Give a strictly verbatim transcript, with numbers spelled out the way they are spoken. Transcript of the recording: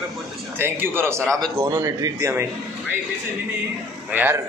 Thank you करो sir Abid को, उन्होंने ट्रीट दिया हमें। भाई पैसे मैंने यार।